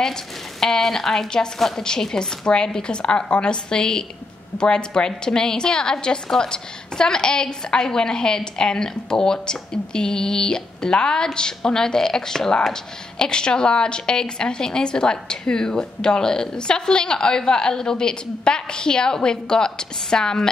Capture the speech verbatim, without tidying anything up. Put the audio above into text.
And I just got the cheapest bread because I honestly, bread's bread to me. Here I've just got some eggs. I went ahead and bought the large, oh no, they're extra large, extra large eggs, and I think these were like two dollars. Shuffling over a little bit back here, we've got some